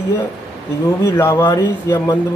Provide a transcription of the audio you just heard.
है कि जो भी लावारिस या मंद।